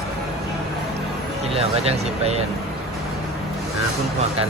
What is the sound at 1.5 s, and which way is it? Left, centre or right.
Speech, centre.